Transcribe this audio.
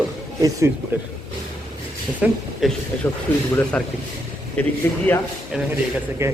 এই সুইচ বোর্ডের, বুঝছেন, এসব সুইচ বোর্ডের সার্কিট এদিক দিয়ে গিয়া এদিকে গেছে।